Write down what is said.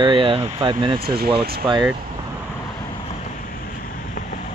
Area of 5 minutes has well expired.